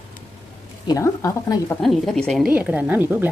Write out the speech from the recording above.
ఇలా ఆ పక్కన ఈ పక్కన నీట్గా తీసేయండి. ఎక్కడన్నా మీకు.